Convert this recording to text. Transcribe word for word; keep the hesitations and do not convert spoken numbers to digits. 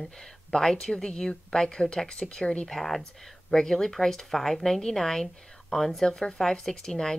Buy two of the U by Kotex security pads, regularly priced five ninety-nine, on sale for five sixty-nine.